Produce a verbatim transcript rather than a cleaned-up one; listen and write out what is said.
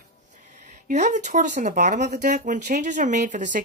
You have the tortoise on the bottom of the deck. When changes are made for the sake